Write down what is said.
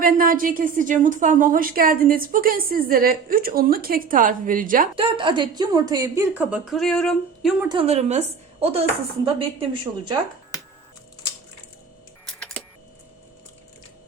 Ben Naciye Kesici, mutfağıma hoş geldiniz. Bugün sizlere 3 unlu kek tarifi vereceğim. 4 adet yumurtayı bir kaba kırıyorum. Yumurtalarımız oda ısısında beklemiş olacak.